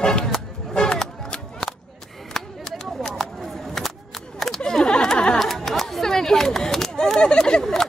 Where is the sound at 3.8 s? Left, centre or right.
Centre.